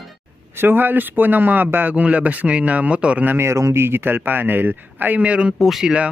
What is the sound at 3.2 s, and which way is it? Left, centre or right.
Speech, right.